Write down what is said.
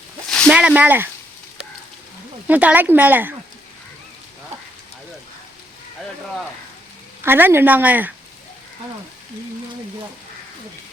மேலே மேலே, உன் தலைக்கு மேலே. அதான் சொன்னாங்க.